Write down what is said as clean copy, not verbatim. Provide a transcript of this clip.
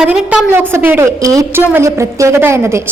18-ാം ലോക്സഭയുടെ ഏറ്റവും വലിയ പ്രത്യേകത എന്നത്